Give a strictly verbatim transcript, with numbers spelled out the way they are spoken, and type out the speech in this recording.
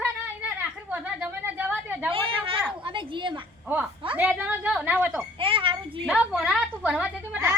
ને એને રાખડી બોધવા જમીને જવા દે, જવા દે. એ હારું, અમે જીએ માં. હો, બે જણો જાઓ, ના હોય તો. એ હારું, જીએ. ના ભણા, તું ભણવા જતી બેટા.